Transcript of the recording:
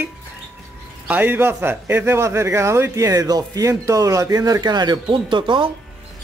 Ahí va a ser, ese va a ser ganador y tiene 200 euros la tienda elcanario.com.